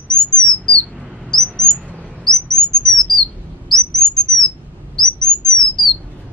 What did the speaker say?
(no speech)